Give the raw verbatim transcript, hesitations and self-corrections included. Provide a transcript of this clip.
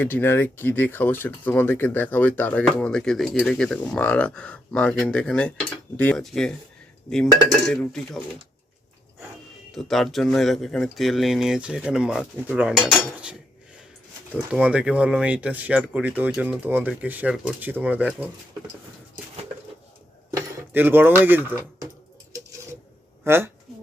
ডিনারে কী দিয়ে খাবো সেটা তোমাদেরকে দেখাবোই, তার আগে তোমাদেরকে দেখিয়ে রেখে দেখো মারা মা কিন্তু এখানে ডিম, আজকে ডিম ভাজা দিয়ে রুটি খাবো, তো তার জন্য দেখো এখানে তেল নিয়ে নিয়েছে, এখানে মা কিন্তু রান্না করছে। তো তোমাদেরকে ভাবলাম এইটা শেয়ার করি, তো ওই জন্য তোমাদেরকে শেয়ার করছি, তোমরা দেখো। তেল গরম হয়ে গেছে তো? হ্যাঁ।